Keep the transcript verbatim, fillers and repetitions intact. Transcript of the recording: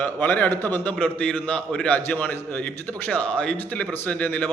വളരെ അടുത്ത ബന്ധം പുലർത്തിയിരുന്ന ഒരു രാജ്യമാണ് ഈജിപ്ത്. പക്ഷേ ഈജിപ്തിലെ പ്രസിഡന്റ് നിലപാട്.